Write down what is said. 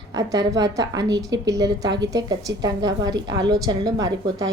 ఆ తర్వాత ఆ నీటిని పిల్లలు తాగితే ఖచ్చితంగా వారి ఆలోచనలు మారిపోతాయి.